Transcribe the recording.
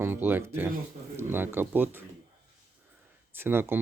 Комплекти на капот. Ціна.